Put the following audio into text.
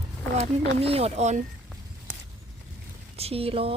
เพราะว่ามันบ่มียอดอ่อน ชีรอ